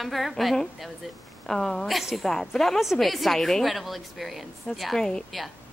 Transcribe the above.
But that was it. Oh, that's too bad. But that must have been exciting. It was an incredible experience. That's great. Yeah.